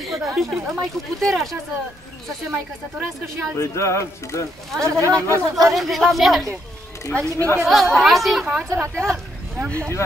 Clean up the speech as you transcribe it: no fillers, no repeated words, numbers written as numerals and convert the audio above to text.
Așa, dă mai cu putere așa să se mai căsătorească și alții. Păi da, alții, da. Așa, să mai căsătorim la moarte. La cimitir. În față, lateral.